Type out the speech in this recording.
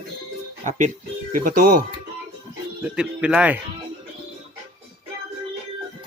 อ่ะปิดประตู ติดปิดเลย